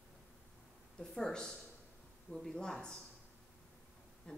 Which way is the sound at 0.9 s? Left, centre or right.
Centre.